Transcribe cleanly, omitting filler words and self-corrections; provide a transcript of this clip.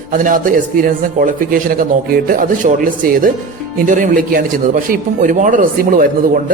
അതിനകത്ത് എക്സ്പീരിയൻസും ക്വാളിഫിക്കേഷനൊക്കെ നോക്കിയിട്ട് അത് ഷോർട്ട് ലിസ്റ്റ് ചെയ്ത് ഇന്റർവ്യൂ വിളിക്കുകയാണ് ചെയ്യുന്നത്. പക്ഷേ ഇപ്പം ഒരുപാട് റെസ്യൂമുകൾ വരുന്നത് കൊണ്ട്.